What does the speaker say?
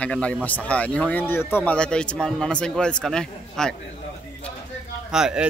単価になりました。はい。日本円でいうと、まあ大体1万7000円ぐらいですかね。はい。はい。